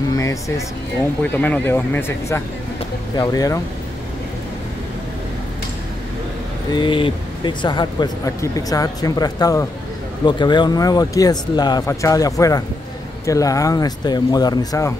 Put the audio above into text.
Meses o un poquito menos de 2 meses quizás que abrieron. Y Pizza Hut, pues aquí Pizza Hut siempre ha estado. Lo que veo nuevo aquí es la fachada de afuera, que la han modernizado.